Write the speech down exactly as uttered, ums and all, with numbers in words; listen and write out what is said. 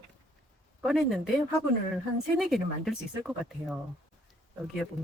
꺼냈는데 화분을 한 세네 개는 만들 수 있을 것 같아요. 여기에 보면.